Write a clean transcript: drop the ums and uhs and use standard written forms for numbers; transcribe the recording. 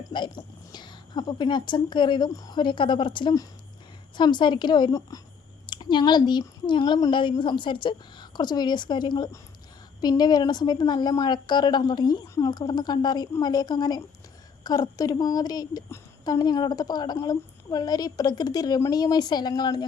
ഉണ്ടായിരുന്നു. അപ്പോൾ പിന്നെ അച്ഛൻ കയറിയതും ഒരേ കഥ പറച്ചിലും സംസാരിക്കലുമായിരുന്നു. ഞങ്ങളെന്ത് ചെയ്യും, ഞങ്ങളും മിണ്ടാതിരുന്ന് സംസാരിച്ച് കുറച്ച് വീഡിയോസ് കാര്യങ്ങൾ. പിന്നെ വരണ സമയത്ത് നല്ല മഴക്കാറിടാൻ തുടങ്ങി. നിങ്ങൾക്ക് അവിടെ നിന്ന് കണ്ടറിയും, മലയൊക്കെ അങ്ങനെ കറുത്തൊരുമാതിരിയായിട്ടുണ്ട്. അതാണ് ഞങ്ങളവിടുത്തെ പാടങ്ങളും. വളരെ പ്രകൃതി രമണീയമായ സ്ഥലങ്ങളാണ്.